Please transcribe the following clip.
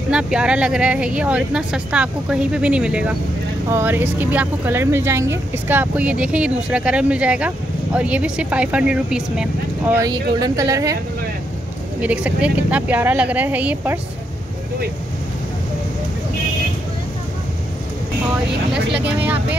इतना प्यारा लग रहा है ये और इतना सस्ता आपको कहीं पे भी नहीं मिलेगा। और इसके भी आपको कलर मिल जाएंगे। इसका आपको ये देखें, ये दूसरा कलर मिल जाएगा और ये भी सिर्फ 500 रुपीज़ में। और ये गोल्डन कलर है, ये देख सकते हैं कितना प्यारा लग रहा है ये पर्स। और ये ग्लास लगे हुए हैं यहाँ पे।